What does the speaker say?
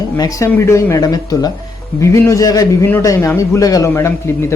Maximum ভিডিওই ম্যাডামের তোলা। বিভিন্ন জায়গায় বিভিন্ন টাইমে আমি ভুলে গেল, ম্যাডাম ক্লিপ নিতে।